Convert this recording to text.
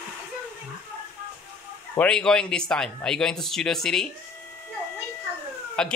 Where are you going this time? Are you going to Studio City? No, Wind Tower.